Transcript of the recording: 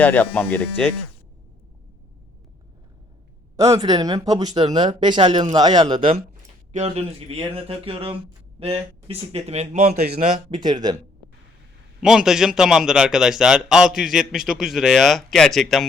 Yer yapmam gerekecek. Ön frenimin pabuçlarını 5 alyanına ayarladım. Gördüğünüz gibi yerine takıyorum ve bisikletimin montajını bitirdim. Montajım tamamdır arkadaşlar. 679 liraya gerçekten.